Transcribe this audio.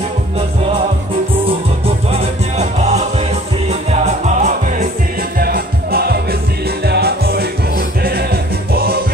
Щоб назавжди було кохання, а весілля, а весілля, а весілля, ой гуде.